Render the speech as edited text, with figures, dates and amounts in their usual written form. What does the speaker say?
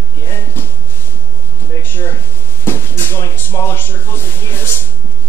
Again, make sure you're going in smaller circles than he is.